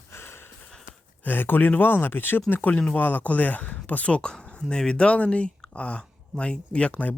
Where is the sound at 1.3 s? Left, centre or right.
Left.